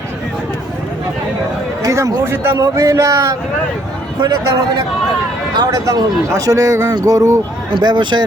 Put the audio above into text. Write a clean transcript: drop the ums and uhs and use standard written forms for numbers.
কি দাম? মহিষের দাম হবে না খৈলের দাম হবে না আওড়ের দাম হবে? আসলে গরু ব্যবসায়ী।